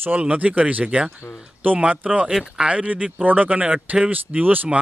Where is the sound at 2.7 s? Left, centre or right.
Right.